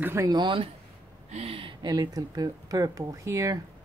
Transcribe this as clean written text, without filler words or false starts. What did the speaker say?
Going on. A little purple here.